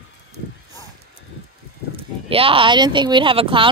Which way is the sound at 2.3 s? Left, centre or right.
Right.